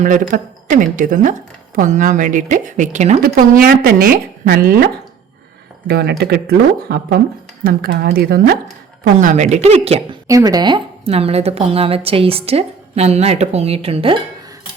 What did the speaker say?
നമ്മളൊരു 10 മിനിറ്റ് ഇതൊന്ന് പൊങ്ങാൻ വേണ്ടിയിട്ട് വെക്കണം. ഇത് പൊങ്ങിയാൽ തന്നെ നല്ല ഡോനട്ട് കിട്ടുള്ളൂ. അപ്പം നമുക്ക് ആദ്യം ഇതൊന്ന് പൊങ്ങാൻ വേണ്ടിയിട്ട് വെക്കാം. ഇവിടെ നമ്മളിത് പൊങ്ങാൻ വെച്ച ഈസ്റ്റ് നന്നായിട്ട് പൊങ്ങിയിട്ടുണ്ട്.